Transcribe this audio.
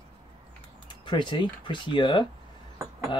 Pretty, prettier.